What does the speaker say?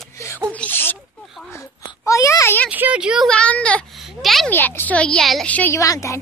Oh yeah, I haven't showed you around the den yet, so yeah, let's show you around den.